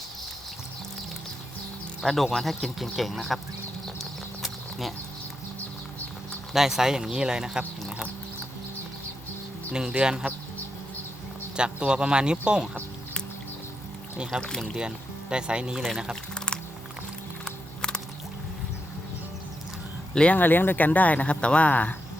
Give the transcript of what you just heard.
ปลาดุกมันถ้ากินเก่งๆนะครับ เนี่ย ได้ไซส์อย่างนี้เลยนะครับ เห็นไหมครับ1 เดือนครับ จากตัวประมาณนิ้วโป้งครับ นี่ครับ1 เดือนได้ไซส์นี้เลยนะครับ เลี้ยงด้วยกันได้นะครับ แต่ว่า